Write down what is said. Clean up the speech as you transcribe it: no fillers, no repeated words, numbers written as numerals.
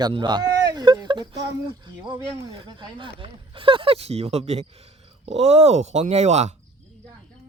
กันว่ะ เฮ้ยคือตอนหมูขี่ว่าเวียงมันไปใส่มาใส่ ขี่ว่าเบียงโอ้ของไงวะ ย่างจัง